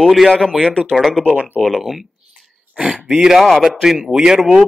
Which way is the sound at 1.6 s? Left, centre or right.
Centre.